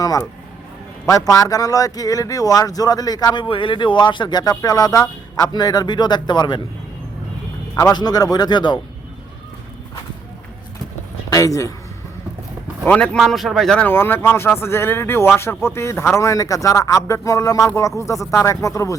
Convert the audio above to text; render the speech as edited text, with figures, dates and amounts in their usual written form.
মাল ভাই। পার গানে লয় কি এলইডি ওয়াশ জোড়া দিলে কামিব? এলইডি ওয়াশের গেট আপটা আলাদা, আপনি এটার ভিডিও দেখতে পারবেন। আবার সুন্দর করে বইটা দিয়ে দাও। এই যে অনেক মানুষের ভাই জানেন, অনেক মানুষ আছে যে এলইডি ওয়াশের প্রতি ধারণা নেই, যারা আপডেট মডেলের মালগুলো খুঁজতেছে তার একমাত্র বুঝে।